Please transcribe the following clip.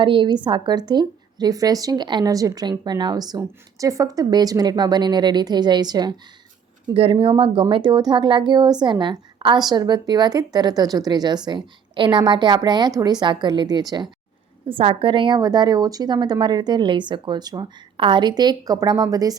એવી સાકરથી refreshing energy drink બનાવશું, જે ફક્ત 2 જ મિનિટમાં બનીને રેડી થઈ જાય છે. ગરમીઓમાં ગમે તેવો થાક લાગ્યો હશે ને, આ શરબત પીવાથી તરત જ ઉતરી જશે. એના માટે આપણે અહીંયા થોડી સાકર લીધી છે. સાકર અહીંયા વધારે ઓછી તમે તમારી રીતે લઈ શકો છો. આ રીતે એક કપડામાં બધી.